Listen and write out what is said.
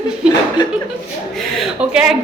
ওকে।